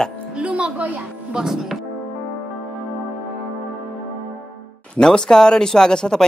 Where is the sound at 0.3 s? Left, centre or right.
Right.